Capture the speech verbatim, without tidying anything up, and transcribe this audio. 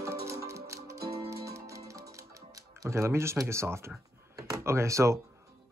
Okay, let me just make it softer. Okay, so.